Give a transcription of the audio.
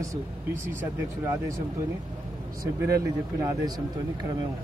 PCC అధ్యక్షుడి ఆదేశంతో, షబ్బీర్ అలీ చెప్పిన ఆదేశంతో ఇక్కడ మేము.